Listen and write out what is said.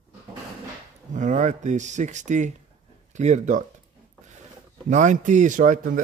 All right, there's 60, clear dot. 90 is right on the